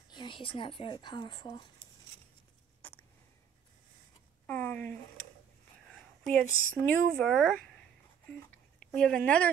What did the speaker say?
Yeah, he's not very powerful. We have Snoover. We have another